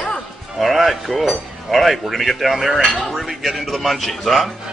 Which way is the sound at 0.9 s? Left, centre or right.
Centre.